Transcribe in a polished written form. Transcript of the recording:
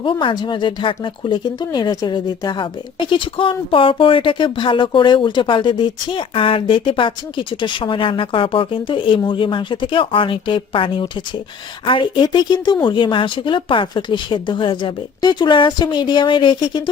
মাঝে মাঝে ঢাকনা খুলে কিন্তু নেড়ে চেড়ে দিতে হবে। কিছুক্ষণ পর পর এটাকে ভালো করে উল্টে পাল্টে দিচ্ছি। আর দেখতে পাচ্ছেন কিছুটা সময় রান্না করার পর কিন্তু এই মুরগির মাংস থেকে অনেকটাই পানি উঠেছে, আর এতে কিন্তু মুরগির মাংসগুলো পারফেক্টলি সেদ্ধ হয়ে যাবে। চুলার আঁচটা মিডিয়ামে রেখে কিন্তু